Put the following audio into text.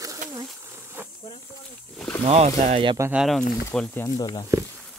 No, o sea, ya pasaron volteándola.